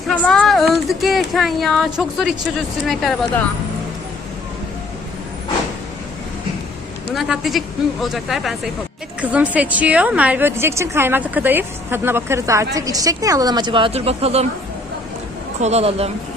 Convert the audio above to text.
Ama öldük gelirken ya. Çok zor iki çocuğu sürmek arabada. Bunlar tatlıcık olacaklar, ben zayıf olacağım. Evet, kızım seçiyor. Merve ödeyecek için kaymaklı kadayıf. Tadına bakarız artık. İçecek ne alalım acaba? Dur bakalım. Kola alalım.